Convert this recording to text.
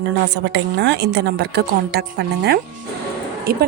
ஆசைப்பட்டீங்கன்னா இந்த நம்பருக்கு காண்டாக்ட் பண்ணுங்கள். இப்போ.